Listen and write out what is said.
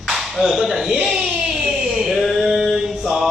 เออต้องอย่างนี้ หนึ่งสอง